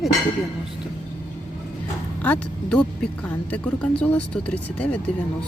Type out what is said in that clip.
90. Ад до піканте горгонзола 139,90.